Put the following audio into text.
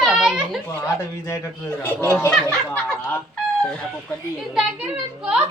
ఆట వీధి అయ్యేటట్టు. దగ్గర పెట్టుకో.